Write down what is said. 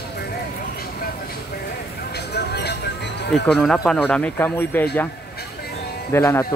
Y con una panorámica muy bella de la naturaleza.